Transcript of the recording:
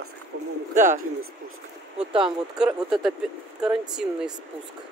По-моему, Да. Карантинный спуск. Вот там вот, вот это карантинный спуск.